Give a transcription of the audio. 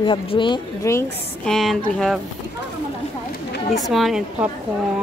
We have drinks and we have this one and popcorn.